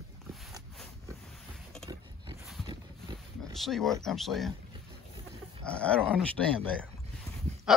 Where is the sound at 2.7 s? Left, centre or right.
Centre.